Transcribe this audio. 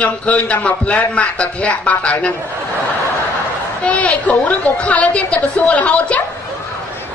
ខ្ញុំឃើញតែមួយផ្លែតម៉ាក់តធាក់បាត់ហើយហ្នឹង ទេគ្រូនឹងក៏ខលទៀត គិតទៅសួររហូតចឹង។